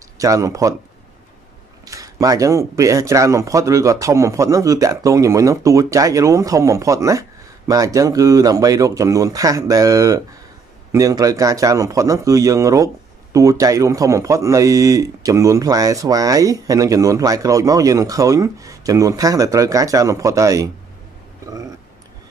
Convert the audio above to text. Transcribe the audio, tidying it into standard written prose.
ច្រើនបំផុត។ បាទអញ្ចឹងពាក្យច្រើនបំផុតឬក៏ធំបំផុតហ្នឹងគឺតាក់ទងជាមួយនឹងតួចែករួមធំបំផុតណា។ បាទអញ្ចឹងគឺដើម្បីរកចំនួនថាសដែលនាងត្រូវការច្រើនបំផុតហ្នឹងគឺយើងរកតួចែករួមធំបំផុតនៃចំនួនផ្លែស្វាយហើយនិងចំនួនផ្លែក្រូចមកយើងនឹងឃើញចំនួនថាសដែលត្រូវការច្រើនបំផុតហើយ។